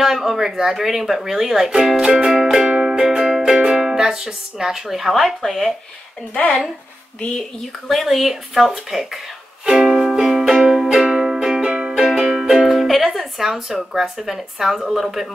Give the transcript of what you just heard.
I'm over exaggerating, but really, like, that's just naturally how I play it. And then the ukulele Feltpick. It doesn't sound so aggressive, and it sounds a little bit